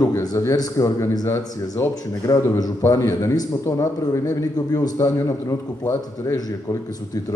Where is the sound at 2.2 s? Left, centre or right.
Left.